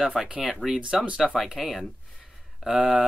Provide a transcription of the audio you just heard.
Stuff I can't read, some stuff I can.